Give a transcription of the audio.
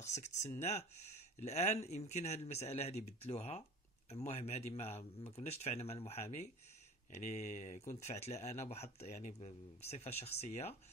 خصك تسناه. الآن يمكن هذه المسألة هذه بدلوها. المهم هذه ما كناش دفعنا مع المحامي، يعني كنت دفعت لا أنا بحط يعني بصفة شخصية.